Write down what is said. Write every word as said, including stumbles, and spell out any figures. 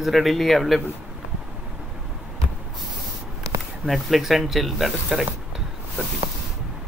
Readily available. Netflix and chill. That is correct, Pratik.